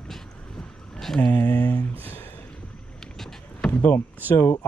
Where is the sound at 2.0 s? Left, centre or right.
Left.